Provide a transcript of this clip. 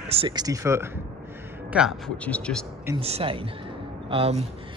60-foot gap, which is just insane.